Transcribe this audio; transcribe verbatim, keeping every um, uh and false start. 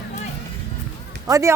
O di.